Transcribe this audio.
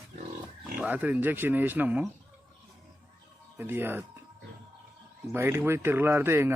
రాత్రి ఇంజక్షన్ వేసినాము. ఇది బయటికి పోయి తిరుగులాడితే ఏం.